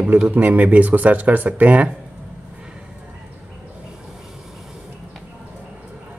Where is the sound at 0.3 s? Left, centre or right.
Right.